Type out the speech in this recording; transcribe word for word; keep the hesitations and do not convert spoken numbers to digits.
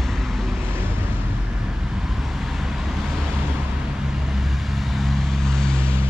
(no speech)